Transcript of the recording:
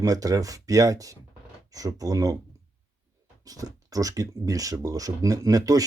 Метрів 5, щоб воно трошки більше було, щоб не точно.